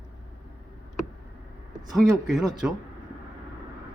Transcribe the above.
성의 없게 해놨죠.